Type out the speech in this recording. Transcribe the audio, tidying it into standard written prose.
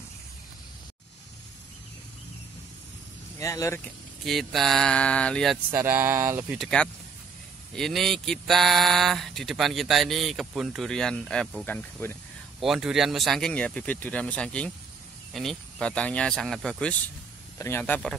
Ya lur, kita lihat secara lebih dekat. Ini kita di depan kita ini kebun durian, bukan kebun, pohon durian Musang King ya, bibit durian Musang King. Ini batangnya sangat bagus. Ternyata.